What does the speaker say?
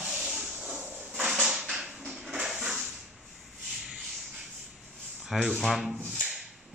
还有宽。